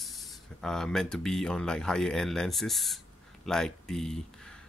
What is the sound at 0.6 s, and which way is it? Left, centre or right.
Speech, centre.